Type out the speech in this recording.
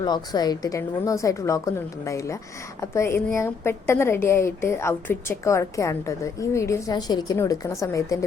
വ്ളോഗ്സുമായിട്ട് 2-3 ദിവസമായിട്ട് വ്ളോഗൊന്നും ഇട്ടിട്ടുണ്ടായില്ല. അപ്പോൾ ഇന്ന് ഞാൻ പെട്ടെന്ന് റെഡിയായിട്ട് ഔട്ട്ഫിറ്റ് ചെക്ക് ഒക്കെയാണ് കേട്ടത്. ഈ വീഡിയോസ് ഞാൻ ശരിക്കും എടുക്കുന്ന സമയത്ത് എന്റെ